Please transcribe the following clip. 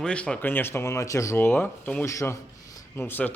Вийшла, звісно, вона тяжола, тому що, ну, все.